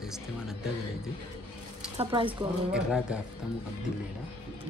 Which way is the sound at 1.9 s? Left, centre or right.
Centre.